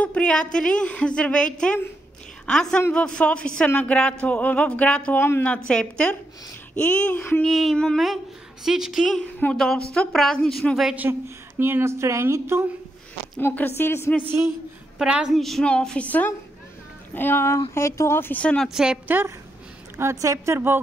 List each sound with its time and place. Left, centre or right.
0.0 s a woman's voice: centre
7.4 s speech: centre
7.7 s speech: centre
8.6 s speech: centre
9.5 s speech: centre
11.0 s a woman's voice: right
13.6 s speech: left
15.0 s a woman's voice: centre
15.3 s speech: centre
15.6 s speech: centre; by 18.4 s left
18.4 s speech: centre
18.7 s a woman's voice: centre
20.0 s a woman's voice: right
20.5 s speech: right